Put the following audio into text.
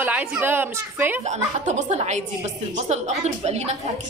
العادي ده مش كفاية؟ لا أنا حاطه بصل عادي، بس البصل الأخضر بيبقى ليه نكهة كده.